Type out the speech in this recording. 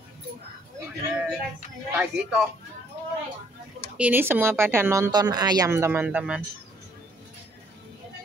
Ini semua pada nonton ayam, teman-teman.